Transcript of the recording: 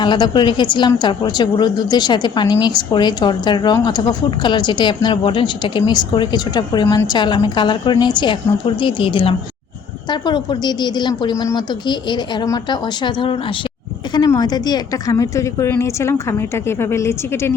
আলাদা করে রেখেছিলাম। তারপর হচ্ছে গুঁড়ো দুধের সাথে পানি মিক্স করে জর্দার রং অথবা ফুড কালার যেটাই আপনারা বলেন সেটাকে মিক্স করে কিছুটা পরিমাণ চাল আমি কালার করে নিয়েছি, এখন উপর দিয়ে দিয়ে দিলাম। তারপর উপর দিয়ে দিয়ে দিলাম পরিমাণ মতো ঘি। এর অ্যারোমাটা অসাধারণ আসে। এখানে ময়দা দিয়ে একটা খামির তৈরি করে নিয়েছিলাম। খামিরটাকে এভাবে লেচি কেটে।